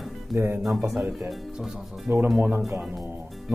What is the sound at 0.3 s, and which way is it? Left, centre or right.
Speech, right.